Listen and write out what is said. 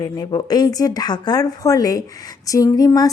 নেব। এই যে ঢাকার ফলে চিংড়ি মাছ।